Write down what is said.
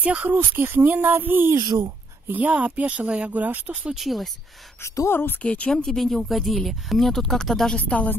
Всех русских ненавижу. Я опешила, я говорю, а что случилось? Что русские, чем тебе не угодили? Мне тут как-то даже стало,